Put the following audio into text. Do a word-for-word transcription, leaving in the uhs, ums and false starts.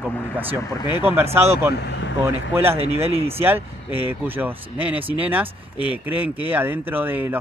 Comunicación, porque he conversado con, con escuelas de nivel inicial eh, cuyos nenes y nenas eh, creen que adentro de los